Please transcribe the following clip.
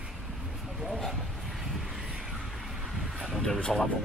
What we'll do is I'll have a